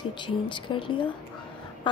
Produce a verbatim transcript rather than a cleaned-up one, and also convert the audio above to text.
Change कर लिया।